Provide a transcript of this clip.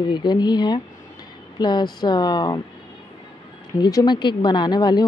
Vegan ही है। Plus ये जो मैं केक बनाने वाली हूँ।